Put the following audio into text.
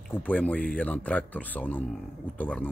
Kupujemo i jedan traktor sa onom utovarnom.